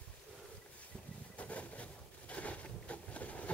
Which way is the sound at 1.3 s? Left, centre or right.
Left.